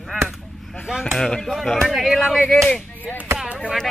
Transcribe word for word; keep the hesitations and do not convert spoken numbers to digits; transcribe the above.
Hilang iki.